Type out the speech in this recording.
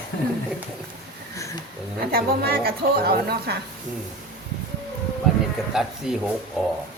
อันถ้าบ่มาก็โทรเอาเนาะค่ะ บัดนี้ก็ตัด46ออก